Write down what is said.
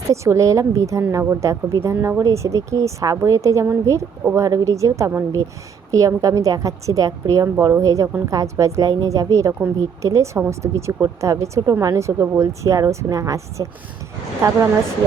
চলে এলাম বিধাননগর। দেখো বিধাননগরে এসে দেখি সাবওয়েতে যেমন ভিড়, ওভারব্রিজেও তেমন ভিড়। প্রিয়মকে আমি দেখাচ্ছি, দেখ প্রিয়ম বড় হয়ে যখন কাজ বাজ লাইনে যাবে এরকম ভিড় ঠেলে সমস্ত কিছু করতে হবে। ছোটো মানুষ, ওকে বলছি আর ও শুনে হাসছে। তারপর আমরা।